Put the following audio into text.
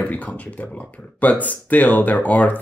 Every contrib developer. But still, there are